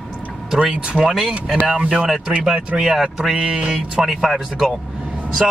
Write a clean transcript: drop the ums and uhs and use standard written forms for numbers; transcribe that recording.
320, and now I'm doing a 3x3 at 325 is the goal. So.